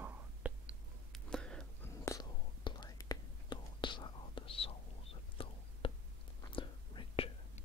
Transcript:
Heart, unthought like thoughts that are the souls of thought, richer.